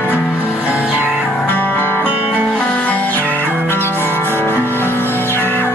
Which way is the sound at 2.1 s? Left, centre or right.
Right.